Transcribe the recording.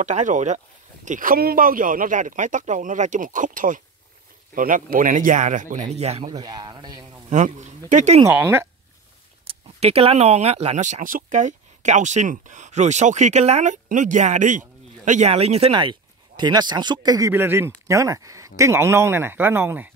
Trái rồi đó thì không bao giờ nó ra được mấy tấc đâu, nó ra chỉ một khúc thôi. Rồi nó bộ này nó già rồi, bộ này nó già mất rồi. Đó. Cái ngọn đó, cái lá non á là nó sản xuất cái auxin, rồi sau khi cái lá nó già đi, nó già lên như thế này thì nó sản xuất cái gibberellin. Nhớ nè, cái ngọn non này nè, lá non này.